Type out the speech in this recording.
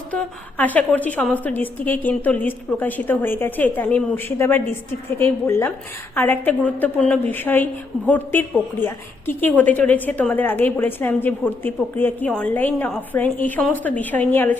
আশা করছি সমস্ত ডিস্ট্রিক্টেই কিন্তু লিস্ট প্রকাশিত হয়ে গেছে। এটা আমি মুর্শিদাবাদ ডিস্ট্রিক্ট থেকেই বললাম। আর একটা গুরুত্বপূর্ণ বিষয়, ভর্তির প্রক্রিয়া কি কি হতে চলেছে। তোমাদের আগেই বলেছিলাম যে ভর্তির প্রক্রিয়া কি অনলাইন না অফলাইন, এই সমস্ত বিষয় নিয়ে আলোচনা।